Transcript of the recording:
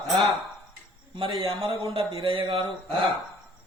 మరి అమరగొండ బీరయ్య గారు.